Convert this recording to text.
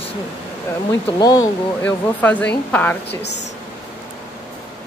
É muito longo, eu vou fazer em partes.